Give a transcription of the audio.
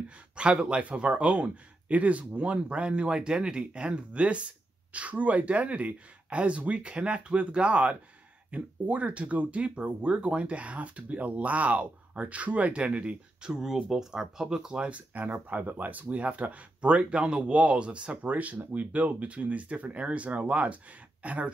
Private life of our own. It is one brand new identity, and this true identity, as we connect with God, in order to go deeper, we're going to have to allow our true identity to rule both our public lives and our private lives. We have to break down the walls of separation that we build between these different areas in our lives, and our